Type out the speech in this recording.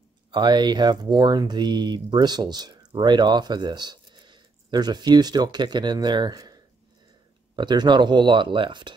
I have worn the bristles right off of this. There's a few still kicking in there, but there's not a whole lot left.